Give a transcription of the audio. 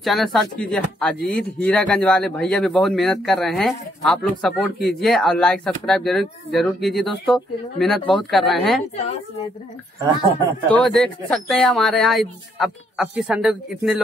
Channel search कीजिए अजीत हीरागंज वाले भैया भी बहुत मेहनत कर रहे हैं, आप लोग सपोर्ट कीजिए और लाइक सब्सक्राइब जरूर जरूर कीजिए दोस्तों, मेहनत बहुत कर रहे हैं। तो देख सकते हैं हमारे यहाँ अब की संडे इतने।